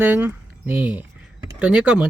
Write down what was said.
นึงนี่ ตัวนี้ก็เหมือน